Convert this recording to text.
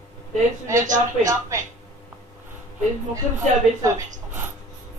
Saya sudah capek. Saya mau kerja besok.